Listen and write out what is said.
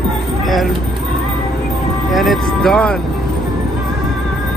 And it's done.